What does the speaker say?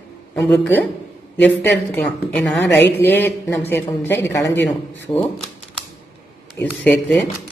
நம்மளுக்கு லெஃப்ட் எடுத்துக்கலாம், ஏன்னா ரைட்லேயே நம்ம சேர்க்க முடிஞ்சா இது கலைஞ்சிரும். ஸோ இது சேர்த்து.